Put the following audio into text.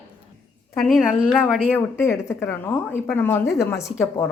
தண்ணி நல்லா வடிய விட்டு எடுத்துக்கிறணும். இப்போ நம்ம வந்து இதை மசிக்க போகிறோம்.